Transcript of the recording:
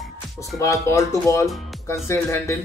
उसके बाद ball to ball, concealed handle.